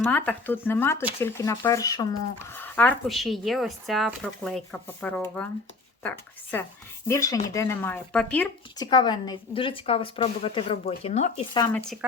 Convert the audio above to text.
Матах тут нема, тут тільки на першому аркуші є ось ця проклейка паперова. Так, все, більше ніде немає. Папір цікавенний, дуже цікаво спробувати в роботі. Ну і саме цікаве.